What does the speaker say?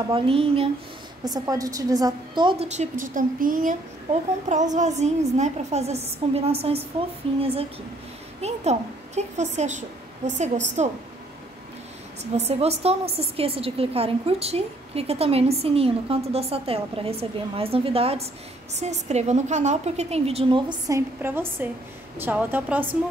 Bolinha, você pode utilizar todo tipo de tampinha ou comprar os vasinhos, né, para fazer essas combinações fofinhas aqui. Então, o que que você achou? Você gostou? Se você gostou, não se esqueça de clicar em curtir, clica também no sininho no canto dessa tela para receber mais novidades, se inscreva no canal porque tem vídeo novo sempre para você. Tchau, até o próximo.